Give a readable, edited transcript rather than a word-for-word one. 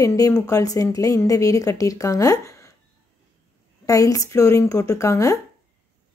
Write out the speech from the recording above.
2.75 சென்ட்டில் இந்த வீடு கட்டியிருக்காங்க. டைல்ஸ் ஃப்ளோரிங் போட்டிருக்காங்க.